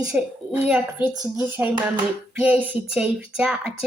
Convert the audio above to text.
I jak wiecie, dzisiaj mamy 1 czerwca, a